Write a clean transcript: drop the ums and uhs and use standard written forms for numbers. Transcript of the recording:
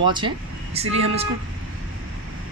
Watch है, इसीलिए हम इसको।